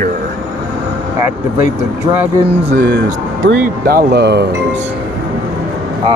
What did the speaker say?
Activate the Dragons is $3.